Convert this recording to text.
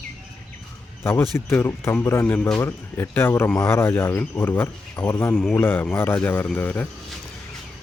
தவசி தம்புரான் என்பவர் எட்டயபுரம் மகாராஜாவின் ஒருவர். அவர்தான் மூல மகாராஜாவாக இருந்தவர்.